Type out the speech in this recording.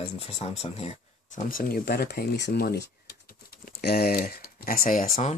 For Samsung here. Samsung, you better pay me some money. SAS on.